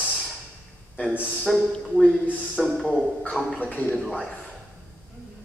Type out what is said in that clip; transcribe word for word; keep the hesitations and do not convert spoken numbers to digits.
And Simply Simple Complicated Life.